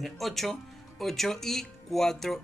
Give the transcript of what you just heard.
8, 8 y 4.